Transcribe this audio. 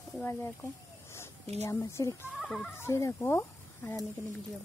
এবার দেখো এই আমার ছেলে কী করছে দেখো, আর আমি এখানে ভিডিও।